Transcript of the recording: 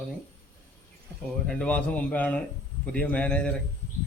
പറഞ്ഞു. അപ്പോൾ 2 മാസം മുമ്പാണ് പുതിയ മാനേജറെ.